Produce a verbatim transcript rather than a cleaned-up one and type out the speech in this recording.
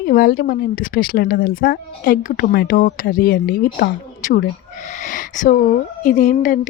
ఇవాళ మన ఇంటి స్పెషల్ ఏంటో తెలుసా? Egg tomato curry అండి విత్ ఆలు. చూడండి, సో ఇదేంటంటే.